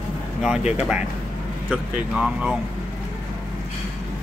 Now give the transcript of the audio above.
Ngon chưa các bạn? Cực kỳ ngon luôn.